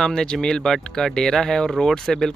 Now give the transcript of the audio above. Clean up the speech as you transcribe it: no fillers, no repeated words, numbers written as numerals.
सामने जमील भट्ट का डेरा है और रोड से बिल्कुल।